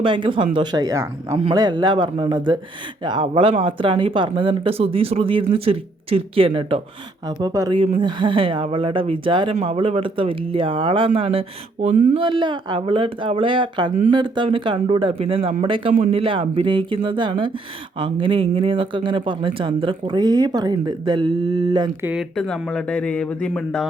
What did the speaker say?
ഭയങ്കര സന്തോഷമായി. ആ നമ്മളെ അല്ല പറഞ്ഞത്, അവളെ മാത്രമാണ് ഈ പറഞ്ഞത് എന്നിട്ട് ശ്രുതി ഇരുന്ന് ചിരിക്കുകയാണ് കേട്ടോ. അപ്പോൾ പറയും, അവളുടെ വിചാരം അവൾ ഇവിടുത്തെ വലിയ ആളാന്നാണ്. ഒന്നുമല്ല, അവളെ കണ്ണെടുത്ത് അവന് കണ്ടൂടാ. പിന്നെ നമ്മുടെയൊക്കെ മുന്നിൽ അഭിനയിക്കുന്നതാണ്. അങ്ങനെ ഇങ്ങനെയെന്നൊക്കെ അങ്ങനെ പറഞ്ഞ് ചന്ദ്ര കുറേ പറയുന്നുണ്ട്. ഇതെല്ലാം കേട്ട് നമ്മളുടെ രേവതി മിണ്ടാ.